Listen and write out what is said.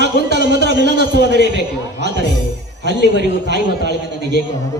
ಕುಂತಲ ಮಧುರ ಮಿಲನೋತ್ಸವ ನಡೆಯಬೇಕು. ಆದರೆ ಅಲ್ಲಿವರೆಗೂ ಕಾಯುವ ತಾಳ್ಮೆ ನನಗೆ ಏಕೆ?